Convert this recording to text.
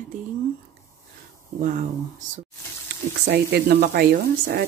Wow. So, excited na ba kayo sa